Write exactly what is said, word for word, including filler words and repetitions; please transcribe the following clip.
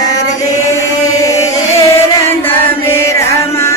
रे।